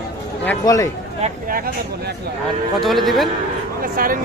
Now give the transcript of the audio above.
এক বলে? 1000 বলে, 1 লাখ। আর কত হলে দিবেন? চারের।